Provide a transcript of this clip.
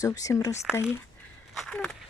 Зовсім розтає. Ну,